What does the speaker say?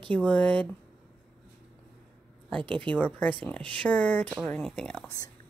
You would, like if you were pressing a shirt or anything else.